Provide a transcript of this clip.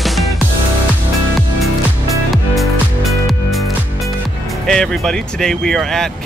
Hey everybody, today we are at